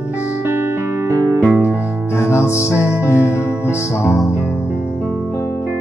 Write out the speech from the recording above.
And I'll sing you a song.